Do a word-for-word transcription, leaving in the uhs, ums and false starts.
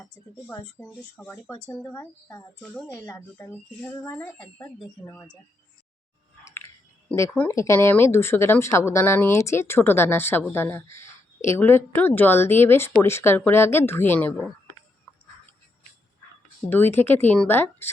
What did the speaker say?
বাচ্চা থেকে বয়স্ক কিন্তু সবারই পছন্দ হয়। তা চলুন এই লাড্ডুটা আমি কীভাবে বানাই একবার দেখে নেওয়া যাক। দেখুন, এখানে আমি দুশো গ্রাম সাবুদানা নিয়েছি, ছোটো দানার সাবুদানা। এগুলো একটু জল দিয়ে বেশ পরিষ্কার করে আগে ধুয়ে নেব। দুই থেকে তিনবার।